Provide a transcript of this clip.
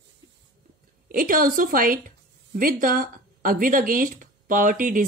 It also fight with against poverty,